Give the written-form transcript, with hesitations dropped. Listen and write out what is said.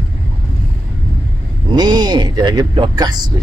Nee, der gibt doch Gas.